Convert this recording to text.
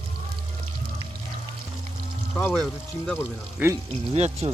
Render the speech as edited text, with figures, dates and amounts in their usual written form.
সব হয়ে যাবে, তুই চিন্তা করবি না। এই নিভে যাচ্ছে।